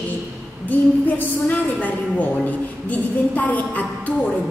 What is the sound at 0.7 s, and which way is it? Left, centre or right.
A woman's voice, left.